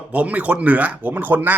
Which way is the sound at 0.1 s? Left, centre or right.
Right.